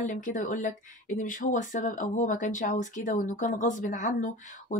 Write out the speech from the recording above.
كده ويقول لك ان مش هو السبب، أو هو ما كانش عاوز كده، وانه كان غصب عنه.